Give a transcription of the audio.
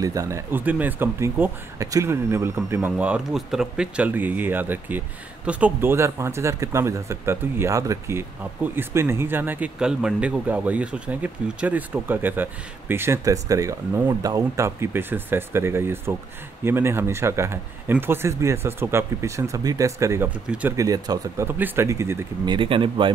ले जाना है। उस दिन मैं इस कंपनी को actually renewable company मांगूंगा और वो उस तरफ पे चल रही है, ये याद रखिए। तो स्टॉक 2000 5000 कितना भी जा सकता है, तो याद रखिए आपको इस पे नहीं जाना है कि कल मंडे को क्या होगा, ये सोचना है कि फ्यूचर इस स्टॉक का कैसा है। पेशेंस टेस्ट करेगा, नो डाउट आपकी पेशेंस टेस्ट करेगा ये स्टॉक, ये मैंने हमेशा कहा है। इन्फोसिस भी ऐसा स्टॉक आपकी पेशेंस अभी टेस्ट करेगा, फिर फ्यूचर के लिए अच्छा हो सकता है। तो प्लीज़ स्टडी कीजिए। देखिए मेरे कहने पर बाय।